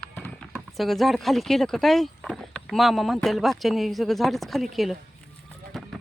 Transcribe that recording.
सगळं झाड खाली केलं का काय? मामा म्हणते बादशाने सगळं झाडच खाली केलं.